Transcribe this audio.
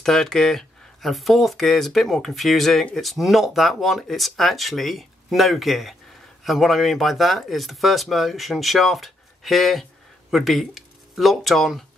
Third gear, and fourth gear is a bit more confusing. It's not that one, it's actually no gear. And what I mean by that is the first motion shaft here would be locked on.